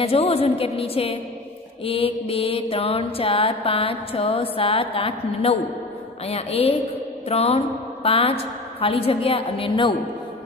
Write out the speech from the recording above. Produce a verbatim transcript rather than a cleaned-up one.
જો ઓઝોન કેટલી છે? એક, બે, ત્રણ, ચાર, પાંચ, છ, સાત, આઠ ને નવ. અહીંયા એક, ત્રણ, પાંચ, ખાલી જગ્યા અને નવ.